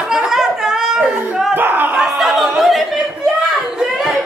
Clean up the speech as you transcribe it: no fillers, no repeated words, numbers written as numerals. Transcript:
Ma stavo pure per piangere!